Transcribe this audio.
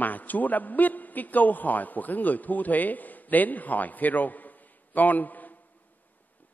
Mà Chúa đã biết cái câu hỏi của cái người thu thuế đến hỏi Phêrô. Còn